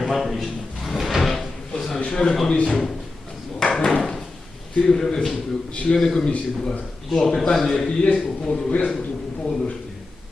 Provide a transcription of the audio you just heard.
Приймати рішення. Члени комісії. Ти вже виступив. Члени комісії, будь ласка. У кого питання, які є по поводу виступу, по поводу шкіл.